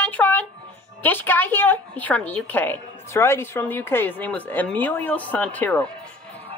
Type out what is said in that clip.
Santron, this guy here, he's from the UK. That's right, he's from the UK. His name was Emilio Santero.